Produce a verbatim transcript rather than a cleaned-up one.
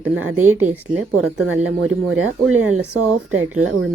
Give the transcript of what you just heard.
കിട്ടുന്ന അതേ ടേസ്റ്റിൽ പുറത്ത് നല്ല മൊരുമൊര, ഉള്ളിൽ നല്ല സോഫ്റ്റ് ആയിട്ടുള്ള ഉഴുന്ന്.